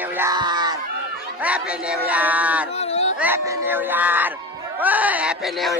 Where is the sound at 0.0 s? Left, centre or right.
Centre.